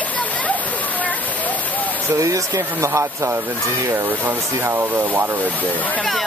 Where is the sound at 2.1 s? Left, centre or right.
Right.